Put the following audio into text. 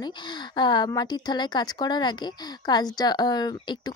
মাটির থালায় কাজ করার আগে কাজটা একটু।